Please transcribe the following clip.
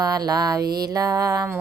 लाविला.